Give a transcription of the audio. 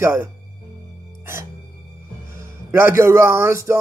Like a Rolling.